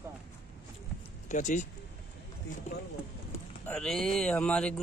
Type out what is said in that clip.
क्या चीज? अरे हमारे।